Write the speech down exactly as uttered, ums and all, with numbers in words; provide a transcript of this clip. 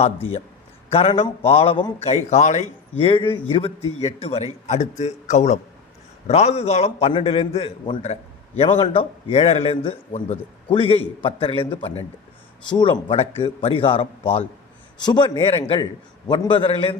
சாத்தியம். கரணம் பாலவம் கை காலை ஏழு இருபத்தி எட்டு வரை, அடுத்து கௌளம். ராகு காலம் பன்னெண்டுலேருந்து ஒன்றரை, யமகண்டம் ஏழரைலேருந்து ஒன்பது, குளிகை பத்தரைலேருந்து பன்னெண்டு, சூலம் வடக்கு, பரிகாரம் பால். சுப நேரங்கள் ஒன்பதரைலேருந்து.